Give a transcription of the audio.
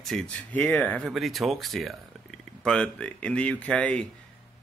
Here, everybody talks to you. But in the UK,